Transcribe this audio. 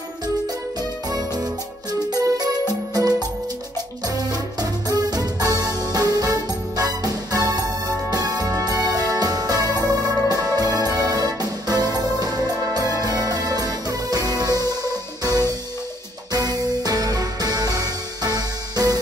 (no speech)